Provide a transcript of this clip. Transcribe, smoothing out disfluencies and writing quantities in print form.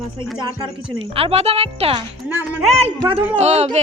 আর কারো কিছু নেই। আর বাদাম একটা। না, এই বাদাম। ও।